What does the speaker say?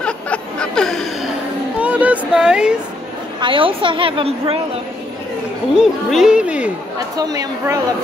Oh, that's nice. I also have umbrella. Ooh, really? A Tommy umbrella.